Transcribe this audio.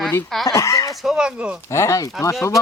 প্রদীপ। আজকে আমার সৌভাগ্য। হ্যাঁ, তোমার সৌভাগ্য।